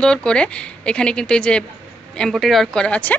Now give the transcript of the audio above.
সুন্দর করে এখানে কিন্তু এই যে এমব্রয়ডারি ওয়ার্ক করা আছে।